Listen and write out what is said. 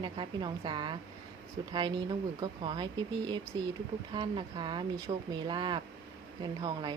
นะคะ พี่น้องจ๋าสุดท้ายนี้น้องบึงก็ขอให้พี่ๆ FC ทุกๆท่านนะคะ มีโชคมีลาภเงินทองไหล